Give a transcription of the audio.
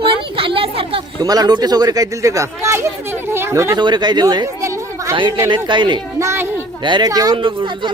मनी काढल्यासारखं. तुम्हाला नोटीस वगैरे काही दिलते का? काहीच दिले नाही आम्हाला. नोटीस वगैरे काही दिलं नाही? नोटीस दिली नाही. सांगितले नाहीत, काही नाही? नाही. डायरेक्ट येऊन.